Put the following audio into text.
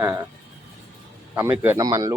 ทำให้เกิดน้ำมันรั่ว